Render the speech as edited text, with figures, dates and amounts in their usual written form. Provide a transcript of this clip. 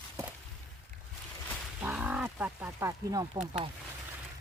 ปาดปาดปาดปาดพี่น้องปองไป